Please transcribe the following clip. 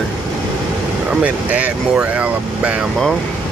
I'm in Atmore, Alabama.